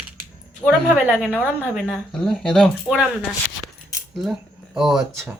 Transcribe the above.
ওরম ভাবে লাগে না, ওরম ভাবে না। তাহলে এরম? ওরম না। তাহলে? ও আচ্ছা।